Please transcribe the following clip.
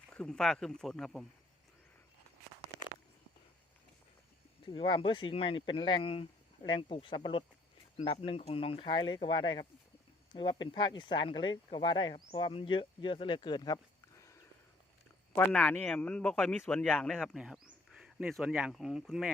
ครึ้มฟ้าครึ้มฝนครับผม ถือว่าอำเภอศรีเชียงใหม่นี่เป็นแหล่งปลูกสับปะรดอันดับหนึ่งของหนองคายเลยก็ว่าได้ครับ หรือว่าเป็นภาคอีสานก็เลยก็ว่าได้ครับเพราะว่ามันเยอะเยอะซะเหลือเกินครับ ก่อนหน้านี้มันบ่ค่อยมีสวนยางเลยครับเนี่ยครับ นี่สวนยางของคุณแม่